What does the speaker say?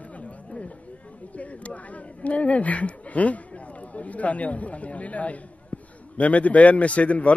Hı? Tanıyorum, tanıyorum. Hayır. Mehmet'i beğenmeseydin var.